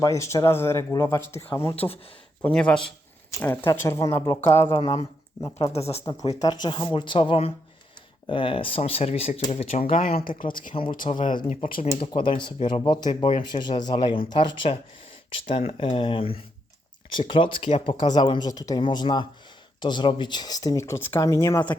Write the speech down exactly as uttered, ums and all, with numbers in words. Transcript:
Jeszcze raz regulować tych hamulców, ponieważ ta czerwona blokada nam naprawdę zastępuje tarczę hamulcową. Są serwisy, które wyciągają te klocki hamulcowe, niepotrzebnie dokładają sobie roboty, boją się, że zaleją tarczę, czy ten, czy klocki. Ja pokazałem, że tutaj można to zrobić z tymi klockami. Nie ma takiego